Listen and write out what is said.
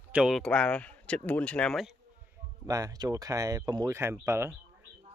ចូលក្បាលជិត4ឆ្នាំហើយបាទចូលខែ6ខែ7។